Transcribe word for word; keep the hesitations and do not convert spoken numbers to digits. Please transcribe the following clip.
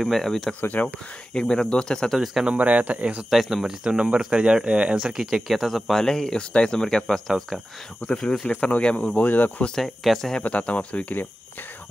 मैं अभी तक सोच रहा हूँ। एक मेरा दोस्त है साथियों जिसका नंबर आया था एक सौ सत्ताईस नंबर, जिसका नंबर उसका रिजल्ट आंसर की चेक किया था तो पहले ही एक सौ सत्ताईस नंबर के आसपास था उसका, उसका फिर भी सिलेक्शन हो गया, वो बहुत ज़्यादा खुश है। कैसे है बताता हूँ आप सभी के लिए।